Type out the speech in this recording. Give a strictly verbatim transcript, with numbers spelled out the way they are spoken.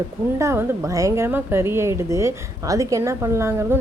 குண்டா வந்து பயங்கரமாக கறியாயிடுது. அதுக்கு என்ன பண்ணலாங்கிறதும்.